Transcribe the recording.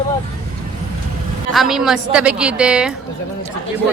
आम्ही मस्तपैकी इथे.